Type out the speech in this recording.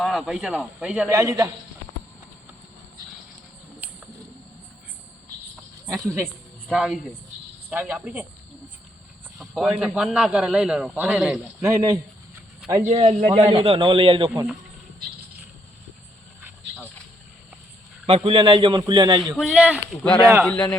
હા, પૈસા લાવો, પૈસા લઈ. આલજી તા. આ શું છે? ચાવી છે. ચાવી આપણી છે. ફોન છે, ફોન ના કરે, લઈ લો, ફોન લઈ લો. નહીં નહીં, આલજે લઈ આલજો તો નવો લઈ આલજો ફોન. માર કુલ્યા આલજો, મને કુલ્યા આલજો. કુલ્લા. ઉભા રહો, કિલ્લાને.